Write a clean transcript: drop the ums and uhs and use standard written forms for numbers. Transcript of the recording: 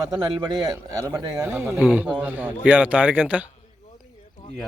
మొత్తం నల్లిబడి ఎర్రబడ్డాయి కానీ. ఇవాళ తారీఖు ఎంత?